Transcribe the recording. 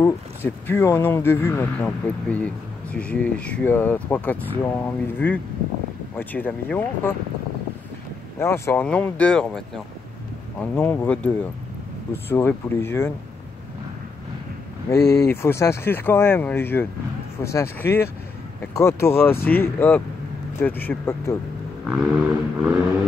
C'est plus en nombre de vues maintenant pour être payé. Si je suis à 300-400 000 vues, moitié d'un million quoi. Non, c'est en nombre d'heures maintenant. En nombre d'heures. Vous saurez pour les jeunes. Mais il faut s'inscrire quand même, les jeunes. Il faut s'inscrire. Et quand tu auras assis, hop, tu as touché le pactole.